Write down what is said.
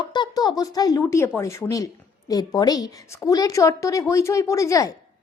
রক্তাক্ত অবস্থায় লুটিয়ে পড়ে সুনীল। এরপরেই স্কুলের চত্বরে হইচই পড়ে যায়।